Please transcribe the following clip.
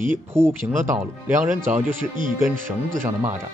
铺平了道路，两人早就是一根绳子上的蚂蚱。